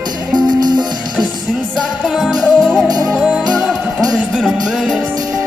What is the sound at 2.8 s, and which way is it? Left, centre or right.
Music, right.